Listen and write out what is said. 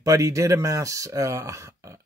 But he did amass